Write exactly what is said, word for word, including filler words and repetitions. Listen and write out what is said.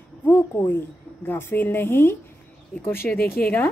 वो कोई गाफिल नहीं। एक और शेर देखिएगा।